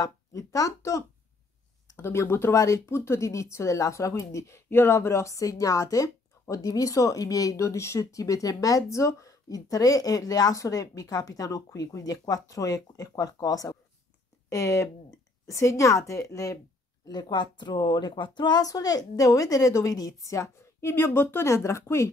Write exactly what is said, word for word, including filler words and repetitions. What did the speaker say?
Intanto dobbiamo trovare il punto di inizio dell'asola, quindi io lo avrò segnate, ho diviso i miei dodici centimetri e mezzo in tre e le asole mi capitano qui, quindi è quattro e, e qualcosa. E segnate le, le quattro, le quattro asole, devo vedere dove inizia. Il mio bottone andrà qui.